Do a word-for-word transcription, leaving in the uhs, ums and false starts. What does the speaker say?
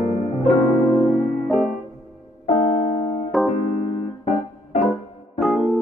(no speech)